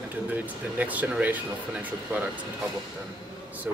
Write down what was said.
And to build the next generation of financial products on top of them. So.